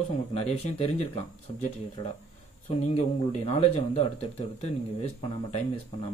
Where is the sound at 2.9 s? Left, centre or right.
Centre.